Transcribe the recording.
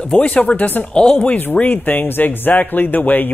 VoiceOver doesn't always read things exactly the way you